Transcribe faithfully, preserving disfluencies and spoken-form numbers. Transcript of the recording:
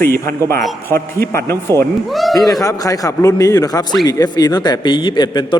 สี่พัน กว่าบาทเพราะที่ปัดน้ำฝน นี่เลยครับ ใครขับรุ่นนี้อยู่นะครับ Civic FE ตั้งแต่ปี ยี่สิบเอ็ด เป็นต้น